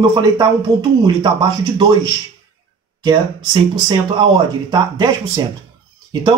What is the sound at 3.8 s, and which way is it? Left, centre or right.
Speech, centre.